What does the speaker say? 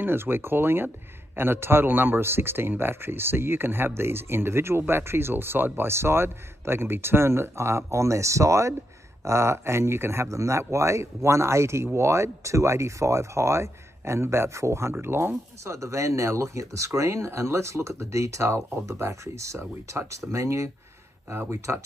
As we're calling it, and a total number of 16 batteries. So you can have these individual batteries all side by side. They can be turned on their side, and you can have them that way. 180 wide, 285 high, and about 400 long. Inside the van now, looking at the screen, and let's look at the detail of the batteries. So we touch the menu, we touch